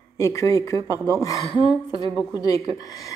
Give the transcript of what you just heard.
Et que, pardon, ça fait beaucoup de et que.